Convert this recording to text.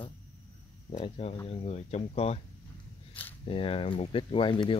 Để cho người trông coi. Thì mục đích quay video.